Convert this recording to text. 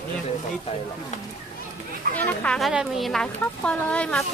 นี่นะคะก็จะมีหลายครอบครัวเลยมา